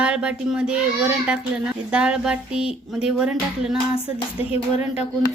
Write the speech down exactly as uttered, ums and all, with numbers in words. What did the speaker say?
डाळ बाटीमध्ये वरण टाकलं ना, डाळ बाटीमध्ये वरण टाकलं ना असं दिसतं. हे वरण टाकून.